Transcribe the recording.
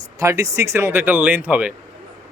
36-এর মতো এটা লেন্থ হবে।